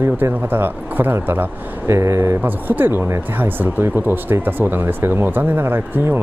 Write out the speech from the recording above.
予定の方が来られたら、まずホテルをね手配するということをしていたそうなんですけども、残念ながら金曜の